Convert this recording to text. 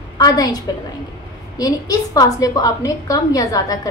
आधा इंच पे लगाएंगे, यानी इस फासले को आपने कम या ज़्यादा करना।